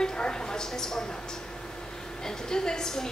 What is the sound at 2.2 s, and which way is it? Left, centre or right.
Speech, centre.